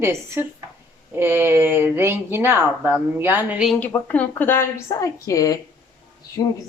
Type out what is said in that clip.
De sırf rengine aldandım. Yani rengi bakın o kadar güzel ki. Şunun.